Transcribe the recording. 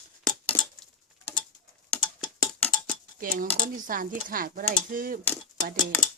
แกงของคนอีสานที่ขาดบ่ได้คือปลาแดก